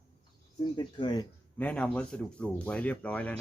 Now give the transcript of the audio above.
ซึ่งเพชรเคยแนะนำวัสดุปลูกไว้เรียบร้อยแล้ว